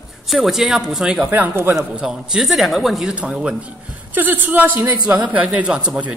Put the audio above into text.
所以我今天要补充一个非常过分的补充，其实这两个问题是同一个问题，就是粗糙型内质网跟平滑型内质网怎么决